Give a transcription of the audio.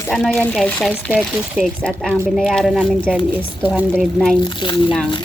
Ano yan guys, size 36 at ang binayaran namin dyan is 219 lang.